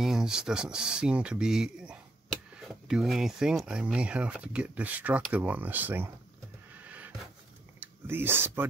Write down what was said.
Means doesn't seem to be doing anything. I may have to get destructive on this thing. These spud.